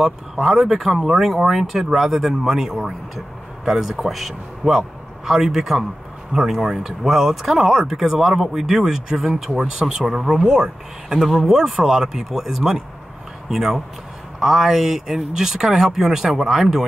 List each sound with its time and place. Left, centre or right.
0.0 s a man's voice: centre
8.8 s speech: right
11.2 s speech: centre